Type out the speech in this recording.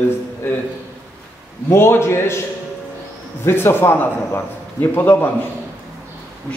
Młodzież wycofana za bardzo. Nie podoba mi się.